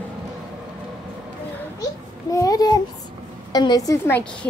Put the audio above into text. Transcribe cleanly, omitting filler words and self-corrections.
Mittens. And this is my